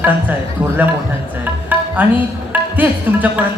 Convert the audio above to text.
आहे, थोरल्या मोठ्यांचं आहे आणि तेच तुमच्यापर्यंत.